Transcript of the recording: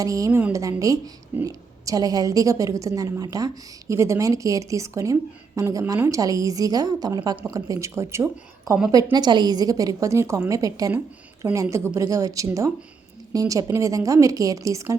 ఏమీ ఉండదండి, చాలా హెల్తీగా పెరుగుతుందనమాట. ఈ విధమైన కేర్ తీసుకొని మనం చాలా ఈజీగా తమలపాకు మొక్కను పెంచుకోవచ్చు. కొమ్మ పెట్టినా చాలా ఈజీగా పెరిగిపోతుంది. నేను కొమ్మే పెట్టాను, చూడండి ఎంత గుబురుగా వచ్చిందో. నేను చెప్పిన విధంగా మీరు కేర్ తీసుకొని.